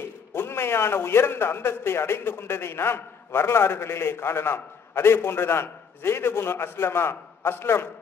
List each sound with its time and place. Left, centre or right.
0.3 s a man's voice: left